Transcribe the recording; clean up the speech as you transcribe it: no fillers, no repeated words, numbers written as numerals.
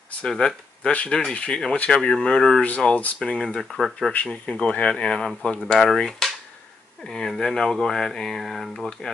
So that should do it. And once you have your motors all spinning in the correct direction, you can go ahead and unplug the battery. And then I will go ahead and look at